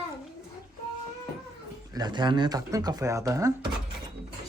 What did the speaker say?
Laternini taktın kafaya da ha?